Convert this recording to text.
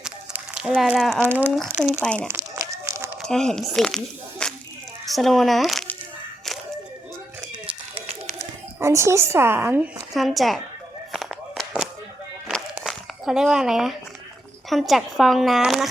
เวลาเราเอานุ่นขึ้นไปน่ะ จะเห็นสี สโลนะ อันที่สามทำจาก เขาเรียกว่าอะไรนะ ทำจากฟองน้ำนะ